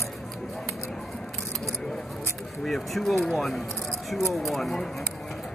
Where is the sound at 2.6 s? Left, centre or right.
Centre.